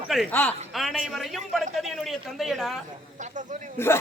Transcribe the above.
அனைவரையும் படைத்தது என்னுடைய தந்தையடா.